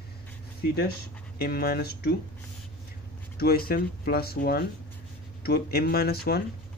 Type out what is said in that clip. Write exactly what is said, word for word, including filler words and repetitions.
C dash m minus two twice m plus one two m minus one.